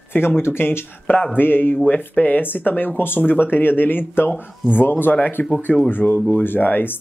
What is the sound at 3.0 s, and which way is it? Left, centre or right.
Speech, left.